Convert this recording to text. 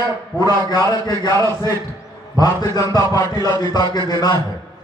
पूरा 11 के 11 seat Bharatiya Janata party ला जिता के देना है।